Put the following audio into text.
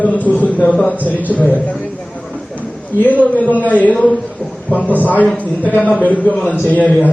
చూసిన తర్వాత చలించిపోయారు. ఏదో విధంగా ఏదో కొంత సాయం ఇంతకన్నా మెరుగ్గా మనం చేయాలి.